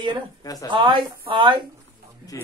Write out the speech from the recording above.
है ना? Yes, sir. I I।